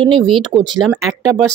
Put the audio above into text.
জন্য ওয়েট করছিলাম। একটা বাস।